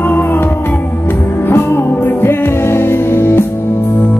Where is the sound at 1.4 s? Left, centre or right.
Left.